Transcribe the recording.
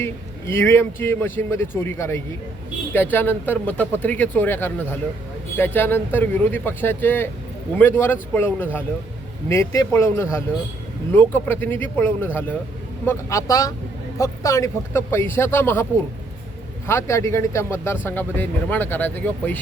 EVMची मशीनमध्ये चोरी करायची, त्याच्यानंतर मतपत्रिकेत चोऱ्या करणं झालं, त्याच्यानंतर विरोधी पक्षाचे उमेदवारच पळवणं झालं, नेते पळवणं झालं, लोकप्रतिनिधी पळवणं झालं. मग आता फक्त आणि फक्त पैशाचा महापूर हा त्या ठिकाणी त्या मतदारसंघामध्ये निर्माण करायचा किंवा पैसे.